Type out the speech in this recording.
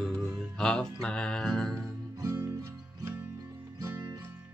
Hoffman.